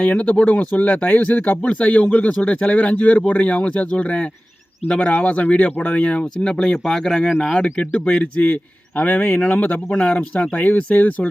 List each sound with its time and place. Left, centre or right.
0.0 s speech: left
7.6 s speech: left